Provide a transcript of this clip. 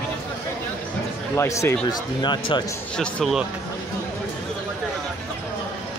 Lifesavers, do not touch, just to look.